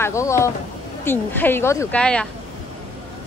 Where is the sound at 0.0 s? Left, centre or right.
Centre.